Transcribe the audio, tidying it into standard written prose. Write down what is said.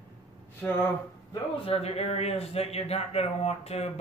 So those are the areas that you're not going to want to